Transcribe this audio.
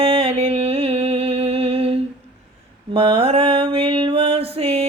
മറവിൽ.